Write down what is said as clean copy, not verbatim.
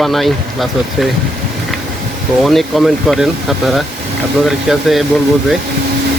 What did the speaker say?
বানাই, প্লাস হচ্ছে তো অনেক কমেন্ট করেন আপনারা। আপনাদের কাছে বলবো যে